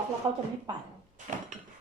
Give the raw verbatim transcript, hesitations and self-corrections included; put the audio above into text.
แล้วเขาจะไม่ไป